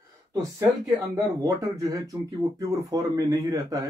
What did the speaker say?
तो सेल के अंदर वाटर जो है, चूंकि वो प्योर फॉर्म में नहीं रहता है।